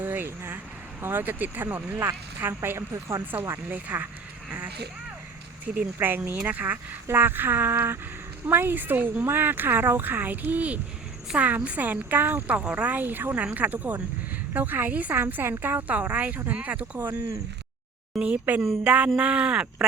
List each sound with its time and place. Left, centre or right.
0.0 s vehicle: right
1.0 s a woman's voice: right
2.7 s speech: right
3.7 s a woman's voice: right
5.7 s speech: centre
6.1 s a woman's voice: right
7.1 s a woman's voice: right
12.5 s a woman's voice: right
15.2 s speech: right
15.9 s a woman's voice: right
17.0 s speech: right
18.2 s speech: right